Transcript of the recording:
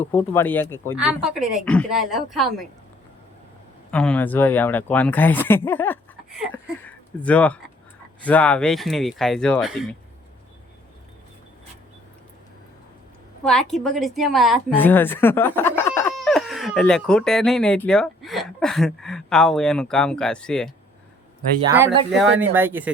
ખૂટ વાળી કે કોઈ. આમ પકડી રાખી દીકરા, એટલે હવે ખાવા માંડ. હમણાં જોઈ આપણે કોણ ખાય છે. જો જો, આ વૈષ્ણવી ખાય, જો તમે. હું આખી બગડી છે મારા હાથમાં. જો જો, એટલે ખૂટે નહીં ને એટલે હો. આવું એનું કામકાજ છે ભાઈ. આપણે તો લેવાની બાકી છે.